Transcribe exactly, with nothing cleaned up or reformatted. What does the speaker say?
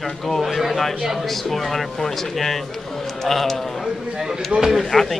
Our goal every night is to score a hundred points a game. Uh, I think.